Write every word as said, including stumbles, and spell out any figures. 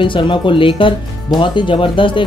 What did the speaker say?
शर्मा को लेकर बहुत ही ज़बरदस्त।